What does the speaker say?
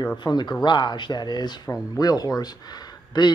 Or from the garage, that is, from Wheelhorse. B,